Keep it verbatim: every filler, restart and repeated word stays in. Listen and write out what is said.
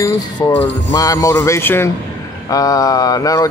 For my motivation, uh, not only.